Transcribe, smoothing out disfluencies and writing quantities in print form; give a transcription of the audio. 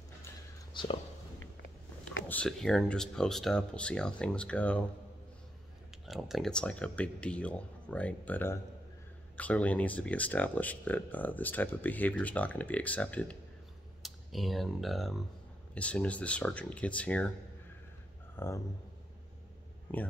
So we'll sit here and just post up. We'll see how things go. I don't think it's like a big deal, right? But clearly it needs to be established that this type of behavior is not going to be accepted. And as soon as the sergeant gets here, yeah.